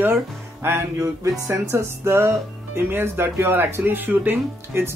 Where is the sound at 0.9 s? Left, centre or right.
Right.